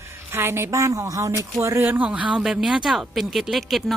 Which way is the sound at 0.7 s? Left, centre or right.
Right.